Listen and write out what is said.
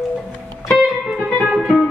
(no speech)